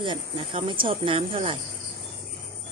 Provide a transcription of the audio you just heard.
อนๆนะเขาไม่ชอบน้ำเท่าไหร่